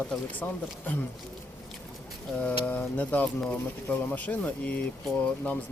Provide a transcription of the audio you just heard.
Олександр. Недавно ми купили машину, і по нам.